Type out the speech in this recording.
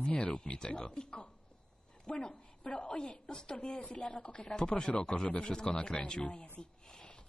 Nie rób mi tego. Poproś Rocco, żeby wszystko nakręcił.